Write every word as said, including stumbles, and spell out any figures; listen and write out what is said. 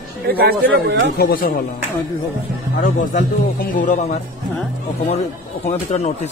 দুশ বছৰ হ'ল। অ, দুশ বছৰ। আৰু গছডালটো অসম গৌৰৱ আমাৰ, অসমৰ অসমৰ ভিতৰত নৰ্থ।